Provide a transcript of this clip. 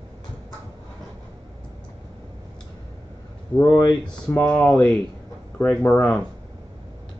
Roy Smalley, Greg Marone.